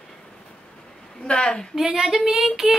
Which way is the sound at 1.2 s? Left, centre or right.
Left.